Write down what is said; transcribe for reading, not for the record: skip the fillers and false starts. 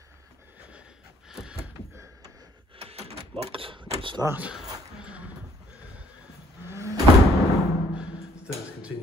Locked, good start. Stairs continue.